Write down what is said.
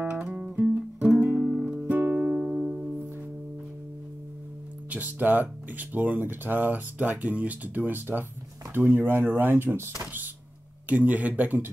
Just start exploring the guitar, start getting used to doing stuff, doing your own arrangements, just getting your head back into